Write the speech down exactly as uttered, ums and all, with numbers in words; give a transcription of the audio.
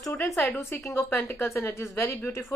Students, I do see King of Pentacles energy is very beautiful.